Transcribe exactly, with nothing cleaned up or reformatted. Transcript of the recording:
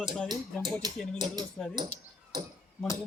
వస్తుంది. జంప్ వచ్చేసి ఎనిమిది అడుగులు వస్తుంది. మనకి.